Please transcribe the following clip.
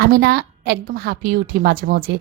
আমি না একদম হাঁপিয়ে উঠি মাঝে মাঝে।